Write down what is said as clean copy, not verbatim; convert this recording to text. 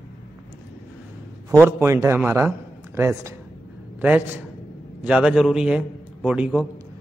Fourth point है हमारा rest. Rest ज़्यादा ज़रूरी है बॉडी को।